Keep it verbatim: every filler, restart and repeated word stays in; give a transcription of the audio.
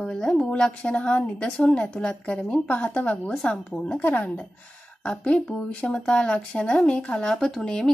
වල භූ ලක්ෂණ හා නිදසුන් ඇතුළත් කරමින් පහත වගුව සම්පූර්ණ කරන්න. අපි භූ විෂමතා ලක්ෂණ මේ කලාප තුනේම.